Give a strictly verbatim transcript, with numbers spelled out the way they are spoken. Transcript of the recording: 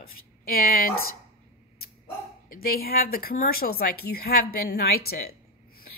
And they have the commercials like, you have been knighted.